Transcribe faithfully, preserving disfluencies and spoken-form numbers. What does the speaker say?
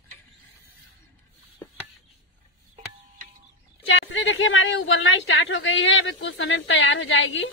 चाशनी देखिए हमारे उबलना स्टार्ट हो गई है, अभी कुछ समय में तैयार हो जाएगी।